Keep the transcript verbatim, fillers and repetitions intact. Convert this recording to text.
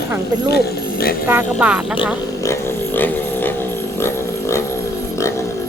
ถังเป็นรูปกากบาทนะคะ